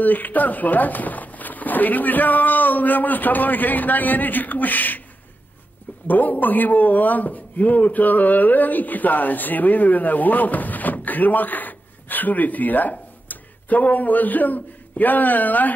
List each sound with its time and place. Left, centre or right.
0.0 s speech: left
6.0 s a man's voice: left